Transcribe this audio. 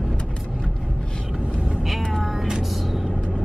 And